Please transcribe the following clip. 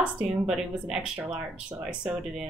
Costume, but it was an extra large, so I sewed it in.